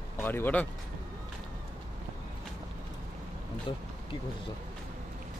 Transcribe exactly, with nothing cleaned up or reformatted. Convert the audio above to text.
अगाडिबाट। अन्त के कसो छ?